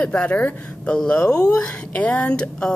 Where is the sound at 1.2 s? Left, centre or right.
Centre.